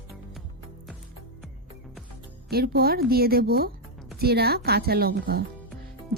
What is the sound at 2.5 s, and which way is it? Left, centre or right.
A woman's voice, right.